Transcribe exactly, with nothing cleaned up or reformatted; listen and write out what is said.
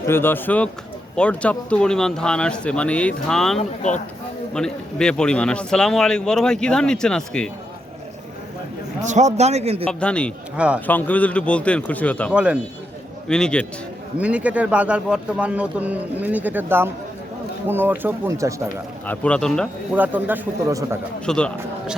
প্রিয় দর্শক, পর্যাপ্ত পরিমাণ ধান আসছে, মানে এই ধান কত মানে বেপরিমাণ আসছে। সালামু আলাইকুম বড় ভাই, কি ধান নিচ্ছেন আজকে? সব ধানই কিন্তু। সব ধানই? হ্যাঁ। সংক্ষেপে যদি একটু বলতেন খুশি হতাম। বলেন। মিনিকেট। মিনিকেটের বাজার বর্তমান নতুন মিনিকেটের দাম পনেরোশো পঞ্চাশ টাকা। আর পুরাতনটা? পুরাতনটা সতেরোশো টাকা। সতেরো।